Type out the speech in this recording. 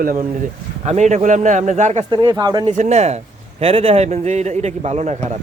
আমি এটা করলাম না, আপনি যার কাছ থেকে পাউডার নিছেন না, হ্যারে দেখাইবেন যে এটা কি ভালো না খারাপ।